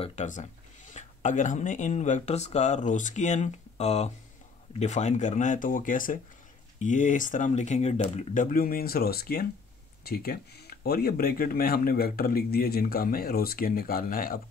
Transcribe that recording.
Vectors हैं। अगर हमने इन वेक्टर्स का रोस्कियन डिफाइन करना है तो वो कैसे, ये इस तरह हम लिखेंगे W, W means Wronskian, ठीक है, और ये ब्रैकेट में हमने वेक्टर लिख दिए जिनका हमें रोस्कियन निकालना है। अब